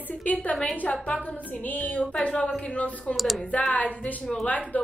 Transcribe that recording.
E também já toca no sininho, faz logo aquele nosso combo da amizade, deixa meu like, dou